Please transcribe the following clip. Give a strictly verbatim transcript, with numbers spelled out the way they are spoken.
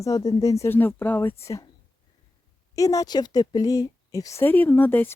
За один день це ж не вправиться. І наче в теплі, і все рівно десь.